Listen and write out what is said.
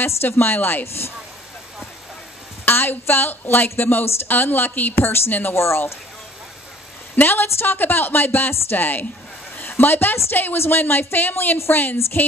Rest of my life. I felt like the most unlucky person in the world. Now let's talk about my best day. My best day was when my family and friends came.